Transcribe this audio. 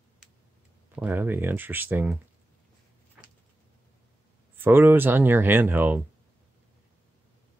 Boy, that'd be interesting. Photos on your handheld.